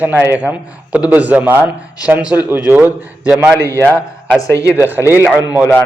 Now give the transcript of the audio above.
Nayagam Qutbuzzaman Shamsul உஜூத் Jamalia அசையீத் Khalil அவுன்.